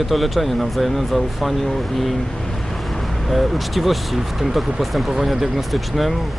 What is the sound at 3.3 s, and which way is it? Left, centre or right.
Speech, centre.